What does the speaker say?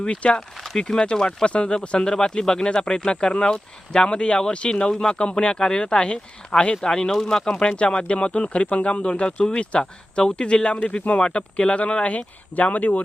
24च्या पीक विम्याच्या वाटपा संदर्भातली बघण्याचा प्रयत्न करणार आहोत, ज्यामध्ये यावर्षी 9 विमा कंपन्या कार्यरत आहेत आणि 9 विमा कंपन्यांच्या माध्यमातून खरीप हंगाम 2024चा 34 जिल्ह्यामध्ये पीक विमा वाटप केला जाणार आहे, ज्यामध्ये.